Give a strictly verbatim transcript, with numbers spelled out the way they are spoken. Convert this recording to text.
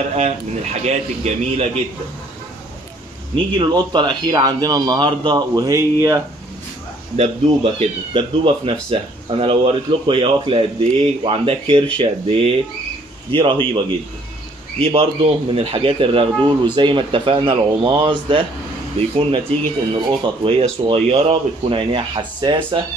من الحاجات الجميلة جدا. نيجي للقطة الأخيرة عندنا النهاردة، وهي دبدوبة كده، دبدوبة في نفسها. أنا لو وريت لكم هي واكلة قد إيه وعندها كرش قد إيه، دي رهيبة جدا. دي برضو من الحاجات الرغدول، وزي ما اتفقنا العماص ده بيكون نتيجة إن القطط وهي صغيرة بتكون عينيها حساسة.